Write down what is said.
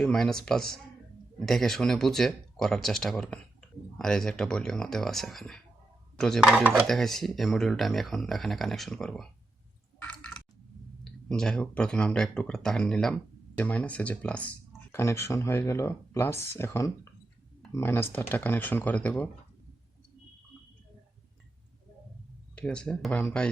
Minus plus দেখে শুনে বুঝে করার চেষ্টা করবেন। আর এই যে একটা ভলিউম দেওয়া আছে এখানে, তো যে মডিউলটা দেখাইছি এই মডিউলটা আমি এখন এখানে কানেকশন করব। যাই হোক, প্রথমে আমরা একটু করে তার নিলাম, যে মাইনাস যে প্লাস, কানেকশন হয়ে গেল প্লাস। এখন মাইনাস তারটা কানেকশন করে দেব, ঠিক আছে। এবার আমরা